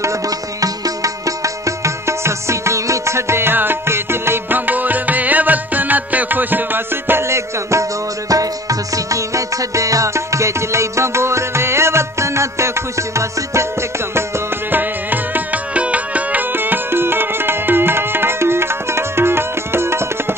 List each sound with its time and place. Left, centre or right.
0.0 s music: right
8.3 s music: right
14.7 s music: right